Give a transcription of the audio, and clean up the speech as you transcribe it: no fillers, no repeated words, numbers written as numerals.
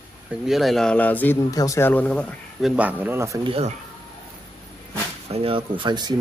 Phanh đĩa này là zin theo xe luôn các bạn. Nguyên bản của nó là phanh đĩa rồi. Phanh củ phanh.